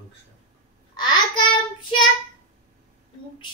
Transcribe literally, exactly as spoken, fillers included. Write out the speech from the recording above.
ఆకాంక్ష.